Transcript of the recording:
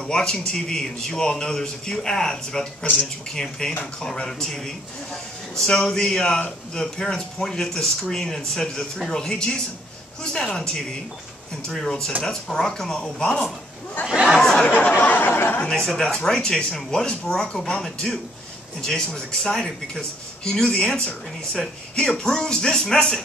Watching TV, and as you all know, there's a few ads about the presidential campaign on Colorado TV. So the parents pointed at the screen and said to the 3-year-old, "Hey, Jason, who's that on TV?" And 3-year-old said, "That's Barack Obama." And they said, "That's right, Jason. What does Barack Obama do?" And Jason was excited because he knew the answer. And he said, "He approves this message."